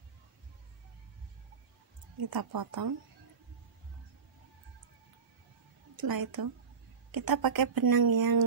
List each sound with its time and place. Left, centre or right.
2.2 s speech: right
5.9 s speech: right